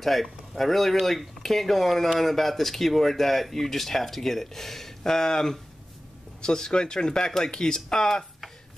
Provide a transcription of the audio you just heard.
Type. I really, really can't go on and on about this keyboard that you just have to get it. So let's go ahead and turn the backlight keys off.